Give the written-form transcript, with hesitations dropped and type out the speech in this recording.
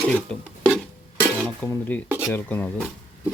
കിട്ടും ഉണക്കമുന്തിരി ചേർക്കുന്നത്.